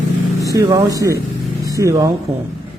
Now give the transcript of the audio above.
ရှေ့ပေါင်း8ရှေ့ပေါင်းခွန်။